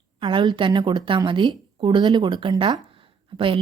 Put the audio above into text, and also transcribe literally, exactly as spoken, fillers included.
അളവിൽ തന്നെ കൊടുത്താൽ മതി, കൂടുതൽ കൊടുക്കണ്ട. അപ്പോൾ.